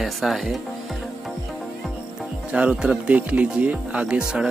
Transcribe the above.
ऐसा है। चारों तरफ देख लीजिए, आगे सड़क।